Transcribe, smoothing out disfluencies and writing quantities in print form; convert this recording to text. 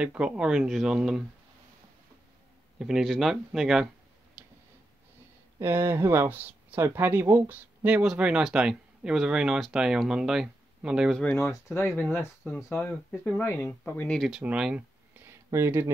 They've got oranges on them. If you need to know, there you go. Who else? So Paddy Walks. Yeah, it was a very nice day. It was a very nice day on Monday. Monday was very nice. Today's been less than so. It's been raining, but we needed some rain. Really did.